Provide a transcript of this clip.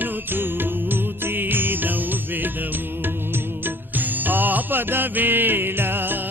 చూచి నవ్వెదవు ఆపద వేళ.